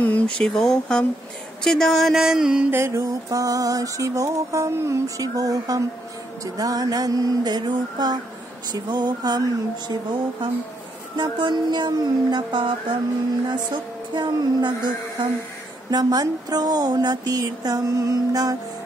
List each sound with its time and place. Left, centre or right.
0.0 s speech: centre
2.2 s mantra: centre
2.7 s mantra: right
8.7 s a woman's voice: right
11.1 s a sound: right
14.1 s a woman's voice: right
15.9 s a woman's voice: right